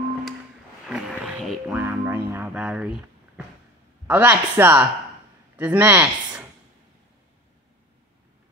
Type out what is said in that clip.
I hate when I'm running out of battery. Alexa, dismiss.